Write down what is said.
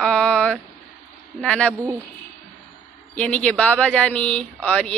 और नाना बू यानी कि बाबा जानी, और ये।